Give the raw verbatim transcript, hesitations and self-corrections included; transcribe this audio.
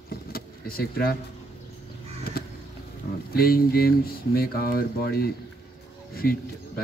et cetera. Uh, playing games make our body fit.